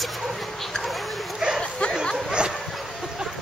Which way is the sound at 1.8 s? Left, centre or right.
Left.